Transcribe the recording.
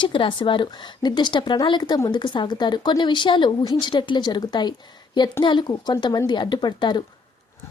వృశ్చిక రాశివారు నిర్దిష్ట ప్రణాళికతో ముందుకు సాగుతారు. కొన్ని విషయాలు ఊహించినట్లే జరుగుతాయి. యత్నాలకు కొంతమంది అడ్డుపడతారు.